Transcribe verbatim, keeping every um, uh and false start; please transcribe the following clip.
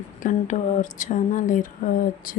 Welcome to our channel. ఈరోజు.